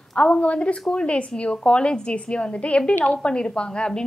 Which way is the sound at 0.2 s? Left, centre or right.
Left.